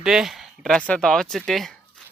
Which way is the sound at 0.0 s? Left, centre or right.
Centre.